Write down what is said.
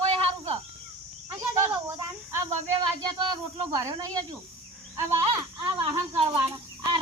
કોઈ સારું છે. આ 2 વાગ્યા તો રોટલો ભર્યો નહીં હજુ. આ વાહન કરવાનો આ.